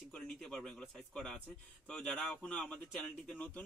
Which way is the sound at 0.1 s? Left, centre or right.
Centre.